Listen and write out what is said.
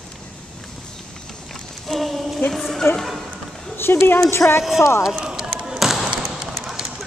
It should be on track 5.